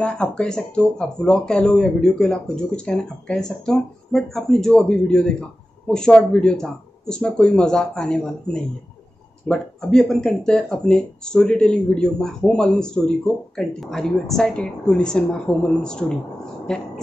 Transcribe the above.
आप कह सकते हो, आप व्लॉग कह लो या वीडियो कह लो, आपको जो कुछ कहना है आप कह सकते हो। बट आपने जो अभी वीडियो देखा वो शॉर्ट वीडियो था, उसमें कोई मज़ा आने वाला नहीं है। बट अभी अपन करते हैं अपने story telling video my home alone story को continue. Are you excited to listen my home alone story? या?